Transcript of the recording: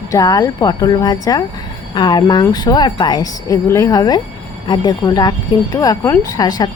ডাল, পটল ভাজা আর মাংস আর পায়েস, এগুলোই হবে। আর দেখুন রাত কিন্তু এখন 7:30।